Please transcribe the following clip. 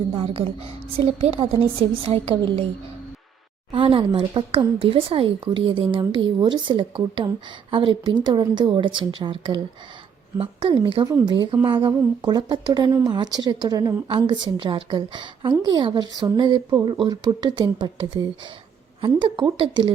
இருந்தார்கள். சில பேர் அதனை செவிசாய்க்கவில்லை. ஆனால் மறுபக்கம் விவசாயி கூறியதை நம்பி ஒரு சில கூட்டம் அவரை பின்தொடர்ந்து ஓடச் சென்றார்கள். மக்கள் மிகவும் வேகமாகவும் குழப்பத்துடனும் ஆச்சரியத்துடனும் அங்கு சென்றார்கள். அங்கே அவர் சொன்னது போல் ஒரு புற்று தென்பட்டது. அந்த கூட்டத்தில்.